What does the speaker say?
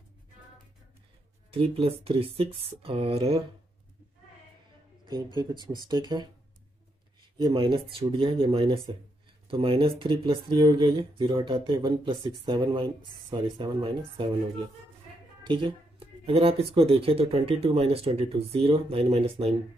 3 plus 3 6, और कहीं पे कुछ मिस्टेक है, ये माइनस छूट गया, ये माइनस है, तो माइनस 3 प्लस 3 हो गया, ये 0 हटाते हैं, 1 plus 6 7 minus, sorry 7 minus 7 हो गया, ठीक है। अगर आप इसको देखें तो 22 माइनस 22 0, 9 माइनस 9।